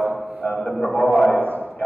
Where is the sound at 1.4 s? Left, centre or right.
Right.